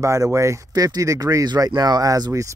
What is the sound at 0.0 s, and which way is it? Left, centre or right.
Speech, right.